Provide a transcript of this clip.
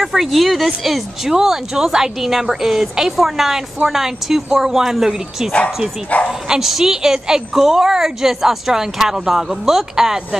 For you, this is Jewel, and Jewel's ID number is A4949241. Look at it, kissy, kissy. And she is a gorgeous Australian cattle dog. Look at the